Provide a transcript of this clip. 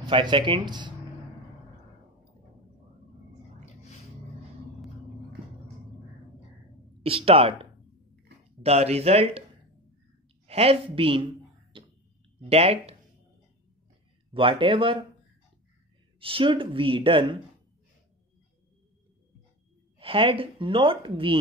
5 seconds. Start. The result has been that whatever should be done had not been.